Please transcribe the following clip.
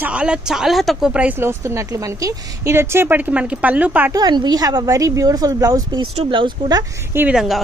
చాలా చాలా తక్కువ ప్రైస్లో వస్తున్నట్లు మనకి. ఇది వచ్చేప్పటికి మనకి పళ్ళు పాటు and we have a very beautiful blouse piece to blouse కూడా ఈ విధంగా.